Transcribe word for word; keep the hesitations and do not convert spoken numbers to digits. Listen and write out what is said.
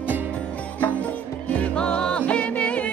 Li baxê.